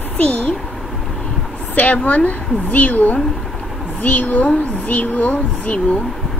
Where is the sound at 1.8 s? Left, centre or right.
Left.